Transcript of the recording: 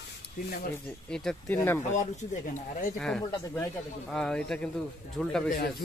3 number. এই যে এটা 3 নাম্বার। খাওয়ার রুচি দেখেন, আর এই যে কম্বলটা দেখবেন, এটা দেখবেন। এটা কিন্তু ঝুলটা বেশি আছে।